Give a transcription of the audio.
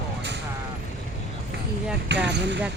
บรรยากาศบรรยา